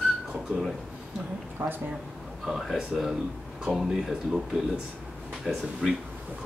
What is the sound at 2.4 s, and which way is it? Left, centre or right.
Speech, centre.